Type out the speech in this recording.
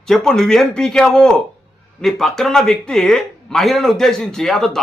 చెప్పు, నువ్వేం పీకావు? నీ పక్కనున్న వ్యక్తి మహిళను ఉద్దేశించి అంత.